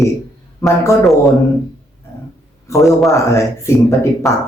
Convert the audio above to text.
มันก็โดน เขาเรียกว่าอะไรสิ่งปฏิปักษ์